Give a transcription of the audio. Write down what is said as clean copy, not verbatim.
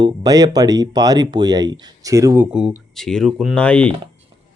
భయపడి పారిపోయాయి. చెరువుకు చేరుకున్నాయి.